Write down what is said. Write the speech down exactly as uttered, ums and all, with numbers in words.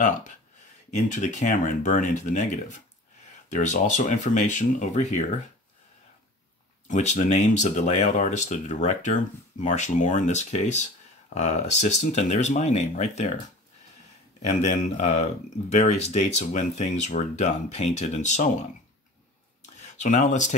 up into the camera and burn into the negative. There is also information over here, which the names of the layout artist, the director, Marshall Moore in this case, uh, assistant, and there's my name right there. And then uh, various dates of when things were done, painted, and so on. So now let's take